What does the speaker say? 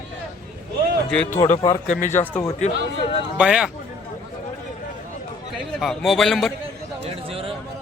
म्हणजे थोडंफार कमी जास्त होतील. भया, हा मोबाईल नंबर? 80.